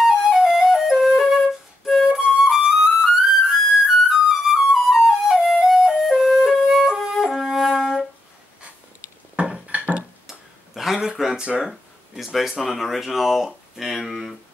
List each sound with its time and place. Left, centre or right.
0.0 s flute: centre
9.4 s music: right
10.7 s a sound: centre
12.4 s speech: centre